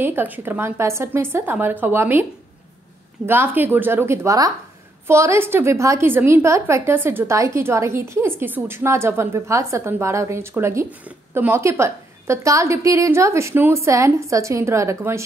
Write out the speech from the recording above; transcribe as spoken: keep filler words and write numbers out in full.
कक्ष क्रमांक पैंसठ में स्थित अमरखुआ में गांव के गुर्जरों के द्वारा फॉरेस्ट विभाग की जमीन पर ट्रैक्टर से जुताई की जा रही थी। इसकी सूचना जब वन विभाग सतनबाड़ा रेंज को लगी तो मौके पर तत्काल deputy ranger Vishnu San, Sachendra Raghuvanshi.